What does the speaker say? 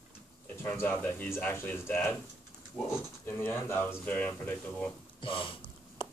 It turns out that he's actually his dad. Whoa. In the end, that was very unpredictable.